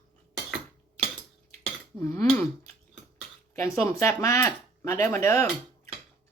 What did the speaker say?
แกงส้มแซ่บมาก มาเด้อมาเด้อ